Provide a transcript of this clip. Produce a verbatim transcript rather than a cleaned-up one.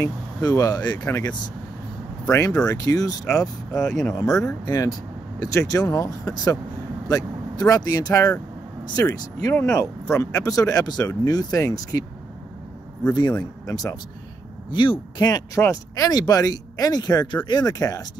Who uh, it kind of gets framed or accused of, uh, you know, a murder, and it's Jake Gyllenhaal. So, like, throughout the entire series, you don't know, from episode to episode, new things keep revealing themselves. You can't trust anybody, any character in the cast.